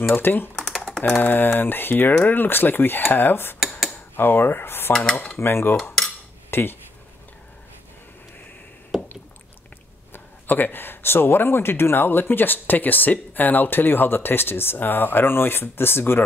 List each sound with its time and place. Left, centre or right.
0.1 s speech: left
8.9 s a sound: centre
10.1 s speech: left